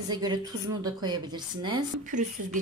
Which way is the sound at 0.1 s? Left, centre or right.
Centre.